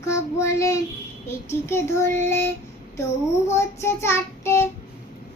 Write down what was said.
শিক্ষক বলেন, এটিকে ধরলে তবু হচ্ছে চারটে।